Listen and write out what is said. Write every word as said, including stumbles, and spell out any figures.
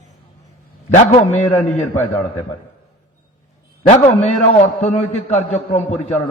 দেখো, মেয়েরা নিজের পায়ে দাঁড়াতে পারে। দেখো, মেয়েরাও অর্থনৈতিক কার্যক্রম পরিচালনা।